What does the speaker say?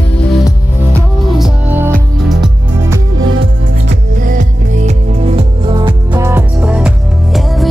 Goes on enough to let me move on past, but every.